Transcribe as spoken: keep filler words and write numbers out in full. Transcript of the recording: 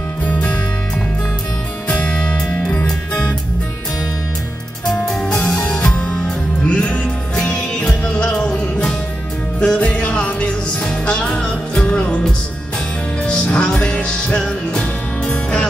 Feeling alone, the armies of the rose, salvation.